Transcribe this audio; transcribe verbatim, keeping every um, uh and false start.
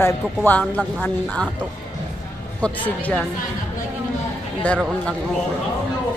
Kukuhaan lang an ato kotse dyan. Daroon lang, oo.